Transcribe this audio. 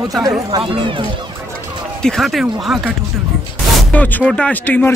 होता है, आप लोगों को दिखाते हैं वहाँ का टोटल व्यू। तो छोटा स्टीमर।